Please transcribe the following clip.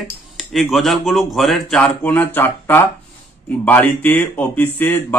এই গজালগুলো ঘরের চার কোনা চারটা বাড়িতে, অফিসে বা